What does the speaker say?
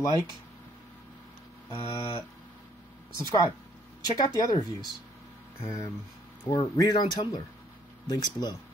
Like, subscribe, check out the other reviews, or read it on Tumblr. Links below.